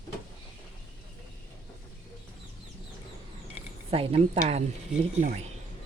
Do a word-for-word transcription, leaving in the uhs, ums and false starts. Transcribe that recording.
ใส่น้ำตาลนิดหน่อย